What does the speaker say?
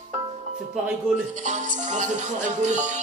Fais pas rigoler, non, fais pas rigoler.